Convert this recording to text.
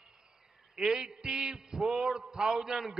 84,000।